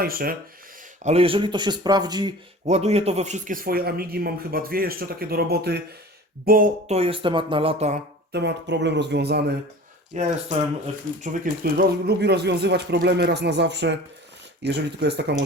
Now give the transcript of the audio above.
Tańsze, ale jeżeli to się sprawdzi, ładuję to we wszystkie swoje Amigi, mam chyba dwie jeszcze takie do roboty, bo to jest temat na lata, temat, problem rozwiązany. Ja jestem człowiekiem, który lubi rozwiązywać problemy raz na zawsze, jeżeli tylko jest taka możliwość.